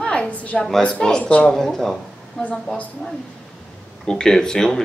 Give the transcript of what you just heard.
Mais. Já Mas postei, tipo, postava, então. Mas não posto mais. O quê? Ciúme?